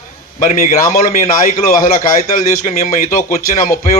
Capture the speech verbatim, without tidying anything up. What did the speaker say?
మరి మీ గ్రామంలో మీ నాయకులు అసలు ఆ కాగితాలు తీసుకుని మేము మీతో కూర్చుని ముప్పై.